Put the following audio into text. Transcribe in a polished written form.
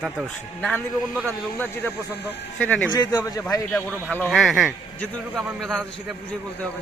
তা তো অবশ্যই। না নিবে অন্যটা নিবে, উনার যেটা পছন্দ সেটা নেবে। বুঝিয়ে দিতে হবে যে ভাই এটা গরু ভালো হবে। হ্যাঁ হ্যাঁ যেটুকু আমার মেধা আছে সেটা বুঝিয়ে বলতে হবে।